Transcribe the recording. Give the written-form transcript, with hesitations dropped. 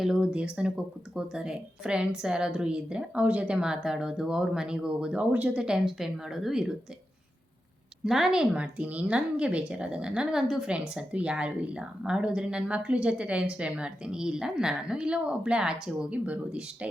ಕೆಲವರು ದೇವಸ್ಥಾನಕ್ಕೆ ಹೋಗಿ ಕುತ್ಕೋತಾರೆ. ಫ್ರೆಂಡ್ಸ್ ಯಾರಾದರೂ ಇದ್ದರೆ ಅವ್ರ ಜೊತೆ ಮಾತಾಡೋದು, ಅವ್ರ ಮನೆಗೆ ಹೋಗೋದು, ಅವ್ರ ಜೊತೆ ಟೈಮ್ ಸ್ಪೆಂಡ್ ಮಾಡೋದು ಇರುತ್ತೆ. ನಾನೇನು ಮಾಡ್ತೀನಿ, ನನಗೆ ಬೇಜಾರಾದಾಗ, ನನಗಂತೂ ಫ್ರೆಂಡ್ಸ್ ಅಂತೂ ಯಾರೂ ಇಲ್ಲ. ಮಾಡೋದ್ರೆ ನನ್ನ ಮಕ್ಳ ಜೊತೆ ಟೈಮ್ ಸ್ಪೆಂಡ್ ಮಾಡ್ತೀನಿ, ಇಲ್ಲ ನಾನು ಇಲ್ಲ ಒಬ್ಬಳೇ ಆಚೆ ಹೋಗಿ ಬರೋದಿಷ್ಟೇ.